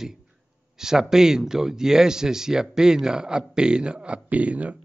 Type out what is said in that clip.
Sapendo di essersi appena appena appena.